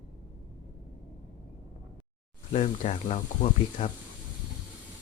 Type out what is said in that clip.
เริ่มจากเราคั่วพริกครับ